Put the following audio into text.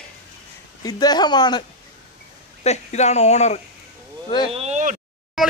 ഇദ്ദേഹമാണ്, ഇതാണ് ഓണർ.